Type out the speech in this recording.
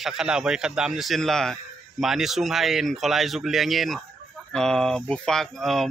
Thla khata voi khat dam ni sien la, mani sunghaiin khawlai zuk lengin, bu fak,